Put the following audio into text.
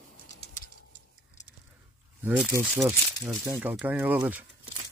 Evet dostlar, erken kalkan yol alır.